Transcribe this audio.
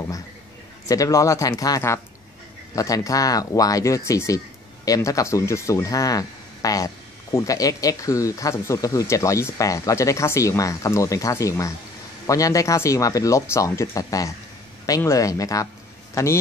ออกมา เสร็จเรียบร้อยเราแทนค่าครับ เราแทนค่า y ด้วย 40 m เท่ากับ 0.058 คูณกับ x x คือค่าสูงสุดก็คือ 728 เราจะได้ค่า c ออกมา คำนวณเป็นค่า c ออกมา เพราะฉะนั้นได้ค่า c ออกมาเป็นลบ 2.88 เป้งเลยเห็นไหมครับ คราวนี้